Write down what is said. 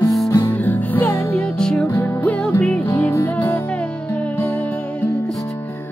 Then your children will be next.